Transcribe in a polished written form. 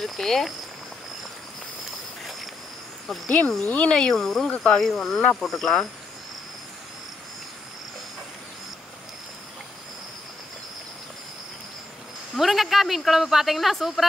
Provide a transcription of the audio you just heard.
இருக்கு. அப்படியே மீனையும் முருங்கைக்காவையும் ஒன்றா போட்டுக்கலாம். முருங்கைக்காய் மீன் குழம்பு பார்த்தீங்கன்னா சூப்பராக.